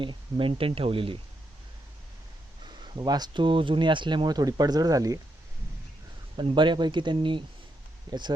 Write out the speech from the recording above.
Maintain ठेवलेली. वास्तू जुनी असल्यामुळे थोडी पडझड झाली, पण बऱ्यापैकी त्यांनी याचं.